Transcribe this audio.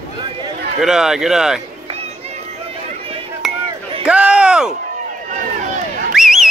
Good eye, good eye. Go!